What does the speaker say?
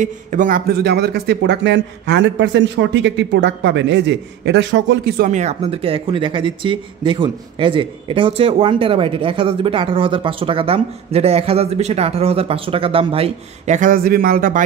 এবং আপনি যদি আমাদের কাছ থেকে প্রোডাক্ট নেন 100% সঠিক একটি প্রোডাক্ট পাবেন। এই যে এটা সকল কিছু আমি আপনাদেরকে এখনই দেখা দিচ্ছি। দেখুন এই যে এটা হচ্ছে 1 টেরাবাইটের 1000 জিবিটা 18,500 টাকা দাম, যেটা 1000 জিবি সেটা 18,500 টাকা দাম ভাই। 1000 জিবি মালটা।